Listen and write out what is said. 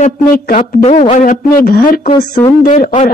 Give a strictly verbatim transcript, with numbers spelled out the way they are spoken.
अपने कपड़ों और अपने घर को सुंदर और।